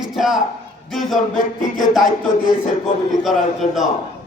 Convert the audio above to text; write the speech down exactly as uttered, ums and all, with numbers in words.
দুইজন ব্যক্তিকে দায়িত্ব দিয়েছে কমিটি করার জন্য।